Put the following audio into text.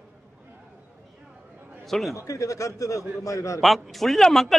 சொல்லுங்க. ஃபுல்லாக மக்கள்.